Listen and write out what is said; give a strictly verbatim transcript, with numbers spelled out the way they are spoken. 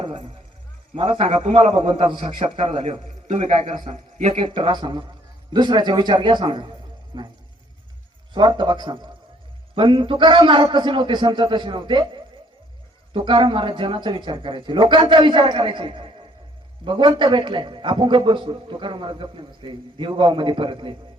झाला. मला सांगा, तुम्हाला भगवंताचा साक्षात्कार झाले हो, तुम्ही काय करा सांग? एक एकटर असाल ना, दुसऱ्याचा विचार घ्या सांगा नाही, स्वार्थ बघ सांग. पण तुकाराम महाराज तसे नव्हते, संत तसे नव्हते. तुकाराम महाराज जनाचा विचार करायचे, लोकांचा विचार करायचे. भगवंत भेटलाय, आपण गप बसू. तुकाराम महाराज गप नाही बसले, देवगावामध्ये परतले.